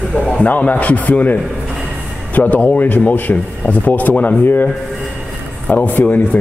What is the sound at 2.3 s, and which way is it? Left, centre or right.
Speech, left.